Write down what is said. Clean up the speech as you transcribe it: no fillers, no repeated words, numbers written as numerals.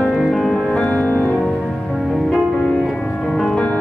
(no speech)